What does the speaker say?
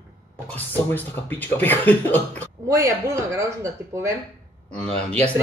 Pa ko sem samo jaz taka pička, pika. Moj je bolj nagražen, da ti povem. Ne, jaz.